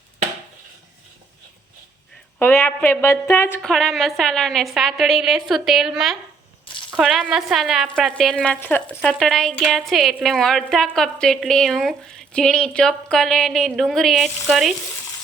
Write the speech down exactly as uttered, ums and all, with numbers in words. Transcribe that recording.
હવે આપણે બધા જ ખડા મસાલાને સાતળી લેશું તેલમાં. ખડા મસાલા આપણા તેલમાં સતળાઈ ગયા છે, એટલે હું અડધા કપ જેટલી હું ઝીણી ચોપ કરેલી ડુંગળી એડ કરીશ.